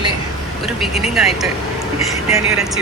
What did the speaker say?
ഒരു ബിഗിനിങ് ആയിട്ട് ഞാൻ ഈ ഒരു.